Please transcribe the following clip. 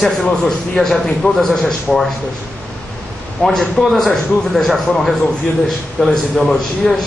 A filosofia já tem todas as respostas, onde todas as dúvidas já foram resolvidas pelas ideologias.